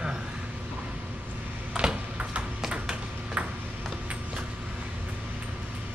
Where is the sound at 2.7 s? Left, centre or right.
Right.